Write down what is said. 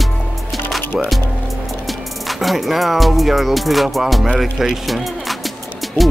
But right now, we gotta go pick up our medication. Ooh,